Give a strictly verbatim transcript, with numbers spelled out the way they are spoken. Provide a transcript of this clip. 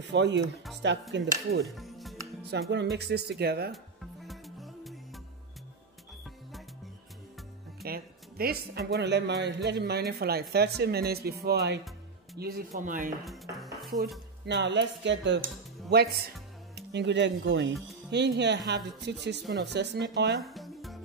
Before you start cooking the food. So I'm gonna mix this together. Okay, this I'm gonna let marinate, let it marinate for like thirty minutes before I use it for my food. Now let's get the wet ingredient going. In here I have the two teaspoons of sesame oil.